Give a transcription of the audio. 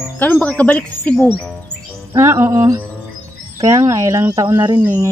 Karon baka kabalik sa Cebu. Ah, oo. Kaya nga, ilang taon na rin eh.